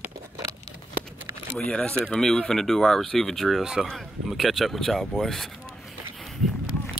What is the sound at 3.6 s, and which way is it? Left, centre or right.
Speech, centre.